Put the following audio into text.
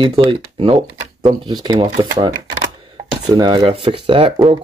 Plate. Nope, something just came off the front. So now I gotta fix that real